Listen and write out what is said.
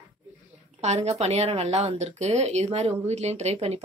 பாருங்கள், பணியாரம் நல்லா வந்திருக்கு. இது மாதிரி உங்கள் வீட்லேயும் ட்ரை பண்ணி.